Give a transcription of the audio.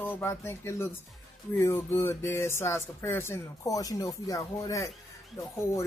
But I think it looks real good there, size comparison. And of course, you know, if you got Hordak, the Horde